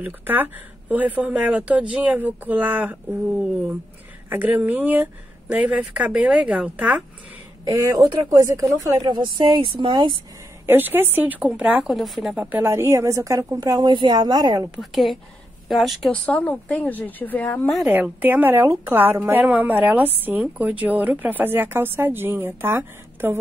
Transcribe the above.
Tá? Vou reformar ela todinha, vou colar a graminha, né? E vai ficar bem legal, tá? Outra coisa que eu não falei pra vocês, mas eu esqueci de comprar quando eu fui na papelaria, mas eu quero comprar um EVA amarelo, porque eu acho que eu só não tenho, gente, EVA amarelo. Tem amarelo claro, mas era um amarelo assim, cor de ouro, pra fazer a calçadinha, tá? Então,